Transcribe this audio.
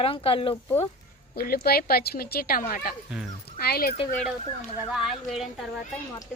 కారం, కల్లుప్పు, ఉల్లిపాయ, పచ్చిమిర్చి, టమాటా. ఆయిల్ అయితే వేడవుతూ ఉంది కదా, ఆయిల్ వేడైన తర్వాత మొత్తం.